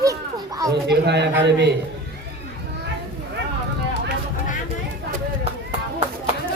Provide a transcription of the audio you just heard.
โรงศรีไทยอะคาเดมี่